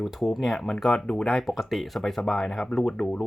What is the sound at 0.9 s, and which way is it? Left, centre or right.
Speech, left.